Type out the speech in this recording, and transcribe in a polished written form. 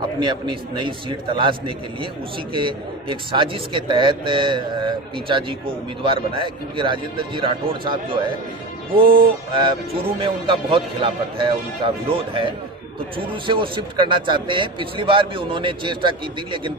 अपनी अपनी नई सीट तलाशने के लिए उसी के एक साजिश के तहत पींचा जी को उम्मीदवार बनाया, क्योंकि राजेंद्र जी राठौड़ साहब जो है वो चूरू में उनका बहुत खिलाफत है, उनका विरोध है, तो चूरू से वो शिफ्ट करना चाहते हैं। पिछली बार भी उन्होंने चेष्टा की थी, लेकिन।